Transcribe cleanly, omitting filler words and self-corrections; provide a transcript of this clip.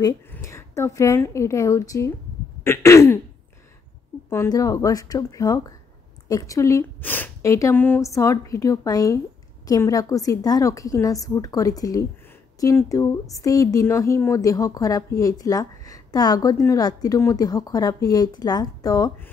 ତ ଫ୍ରେଣ୍ଡ, ଏଇଟା ହେଉଛି 15 August vlog. Actually ଏଇଟା ମୁଁ ସର୍ଟ ଭିଡ଼ିଓ ପାଇଁ କ୍ୟାମେରାକୁ ସିଧା ରଖିକିନା ସୁଟ୍ କରିଥିଲି, କିନ୍ତୁ ସେଇ ଦିନ ହିଁ ମୋ ଦେହ ଖରାପ ହେଇଯାଇଥିଲା। ତା ଆଗ ଦିନ ରାତିରୁ ମୋ ଦେହ ଖରାପ ହେଇଯାଇଥିଲା। ତ।